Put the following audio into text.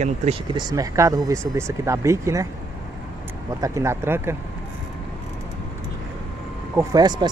Um trecho aqui desse mercado, vou ver se eu desço aqui da Bic, né? Botar aqui na tranca. Confesso, pessoal.